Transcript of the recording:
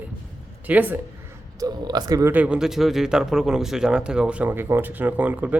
ঠিক আছে? তো আজকের ভিডিওটা এই পর্যন্ত ছিল। যদি তারপরে কোনো কিছু জানার থাকে, অবশ্যই আমাকে কমেন্ট সেকশনে কমেন্ট করবেন।